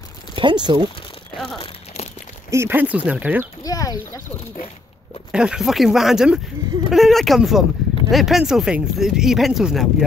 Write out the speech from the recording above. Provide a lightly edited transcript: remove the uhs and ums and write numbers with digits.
Pencil? Uh-huh. Eat pencils now, can you? Yeah, that's what you do. Fucking random. Where did that come from? They're pencil things. They eat pencils now. Yeah.